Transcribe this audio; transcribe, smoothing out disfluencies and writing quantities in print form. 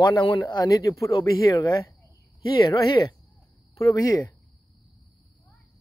One I need you put over here, okay? Here, right here. Put over here.